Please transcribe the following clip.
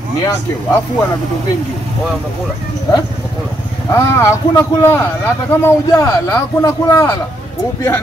Ni yake, afu ana vitu vingi. Oya, umekula? Eh? Umekula? Ah, hakuna kulala, hata kama ujala hakuna kulala. Upya.